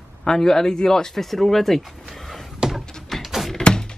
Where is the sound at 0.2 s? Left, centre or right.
Centre.